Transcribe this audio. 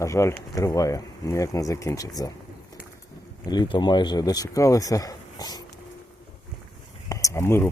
На жаль, триває, ніяк не закінчиться. Літо майже дочекалося, а миру.